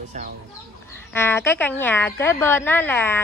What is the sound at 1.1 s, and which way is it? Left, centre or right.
A woman's voice, centre.